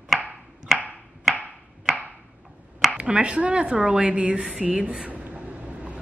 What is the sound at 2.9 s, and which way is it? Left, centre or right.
A woman's voice, right.